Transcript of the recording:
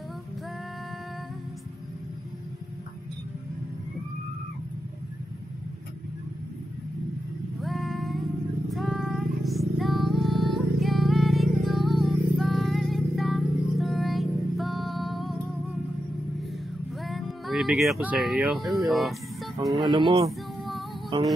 Bibigay ako sa iyo. Oh, ang ano mo, ang